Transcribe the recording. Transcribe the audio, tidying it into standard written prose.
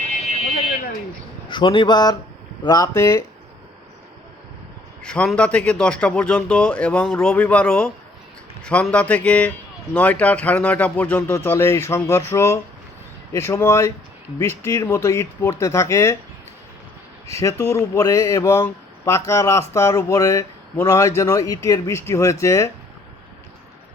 শনিবার রাতে সন্ধ্যা থেকে 10টা পর্যন্ত এবং রবিবারও সন্ধ্যা থেকে 9টা 9:30 পর্যন্ত চলে এই সংঘর্ষ। এ সময় বৃষ্টির মতো ইট পড়তে থাকে সেতুর উপরে এবং পাকা রাস্তার উপরে, মনে হয় যেন ইটের বৃষ্টি হয়েছে।